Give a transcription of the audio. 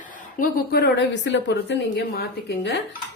உங்க குக்கரோட விசிலை பொறுத்து நீங்க மாத்திக்கங்க.